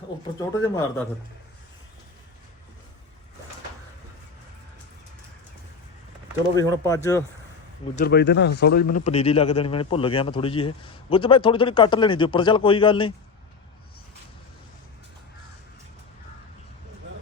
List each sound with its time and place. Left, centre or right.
0.3 s speech: centre
6.6 s speech: centre
7.9 s a man's voice: left; by 13.1 s centre